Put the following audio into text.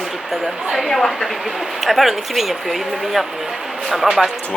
Dedi. Ay pardon, 2000 yapıyor, 20 bin yapmıyor. Tamam, abarttım.